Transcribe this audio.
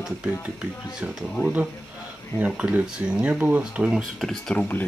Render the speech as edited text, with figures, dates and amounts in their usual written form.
Это 5 копеек 50 года. У меня в коллекции не было, стоимостью 300 рублей.